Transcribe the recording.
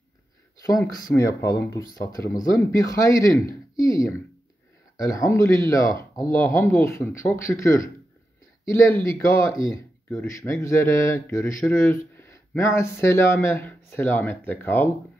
Son kısmı yapalım bu satırımızın. Bi hayrin, iyiyim. Elhamdülillah, Allah'a hamdolsun, çok şükür. İlelligai, görüşmek üzere, görüşürüz. Me'as selame, selametle kal.